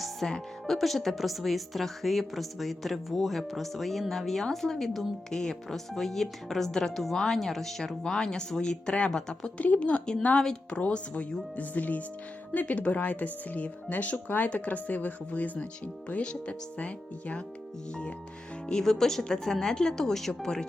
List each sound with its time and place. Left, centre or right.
0.2 s speech: centre
0.7 s a woman's voice: centre
9.6 s speech: left
18.6 s speech: centre